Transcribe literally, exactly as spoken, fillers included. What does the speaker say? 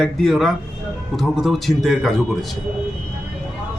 দিয়ে ওরা কোথাও কোথাও ছিনতাইয়ের কাজও করেছে।